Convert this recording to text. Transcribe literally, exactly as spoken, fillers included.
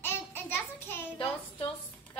And and that's okay. Don't don't.